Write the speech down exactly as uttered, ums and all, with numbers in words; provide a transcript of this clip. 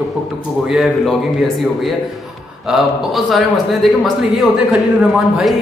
टुक टुक टुक हो गया है, व्लॉगिंग भी ऐसी हो गई है। आ, बहुत सारे मसले हैं। देखिए मसले ये होते हैं खलील रहमान भाई।